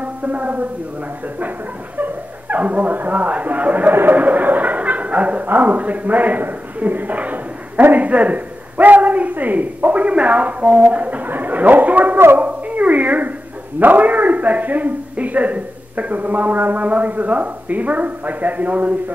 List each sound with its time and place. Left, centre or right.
0.0 s a man's voice: right
2.0 s speech: right
3.9 s a sound: right
4.2 s a man's voice: right
12.4 s a sound: right
13.7 s a man's voice: right